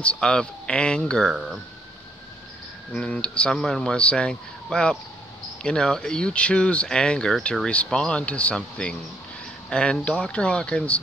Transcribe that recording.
Of anger. And someone was saying, well, you know, you choose anger to respond to something. And Dr. Hawkins